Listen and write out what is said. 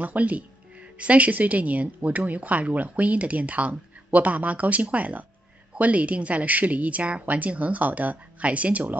了婚礼。30岁这年，我终于跨入了婚姻的殿堂，我爸妈高兴坏了。婚礼定在了市里一家环境很好的海鲜酒楼。